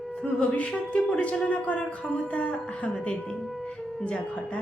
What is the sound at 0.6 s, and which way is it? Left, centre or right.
A woman's voice, left.